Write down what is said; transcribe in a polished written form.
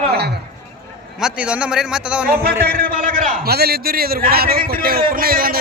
ಮತ್ತೆ ಇದೊಂದ ಮರಿ, ಮತ್ತೆ ಅದಾವ ನಿಮ್ಮ ಮರಿ? ಮೊದಲು ಇದ್ದು ರೀ, ಇದ್ರ ಕೂಡ ಆಡೋ ಕೊಟ್ಟೆವು. ಪುನಃ ಇದು ಒಂದು.